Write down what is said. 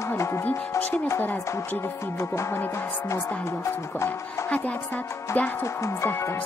هالیوودی چه مقدار از بودجه فیلم رو به عنوان دستمزد دریافت می‌کنن؟ حد اکثر 10 تا 15%.